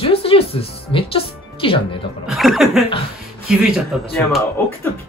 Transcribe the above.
ジュースジュースめっちゃ好きじゃんね、だから。気づいちゃったんだ。いや、まあ、オクトピ。